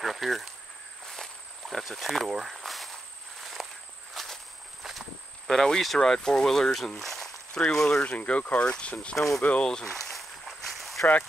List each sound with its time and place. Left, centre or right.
0.0 s a sound: centre
1.0 s insect: centre
3.6 s walk: centre
5.5 s speech: centre
8.0 s speech: left
9.2 s speech: centre
9.6 s a sound: centre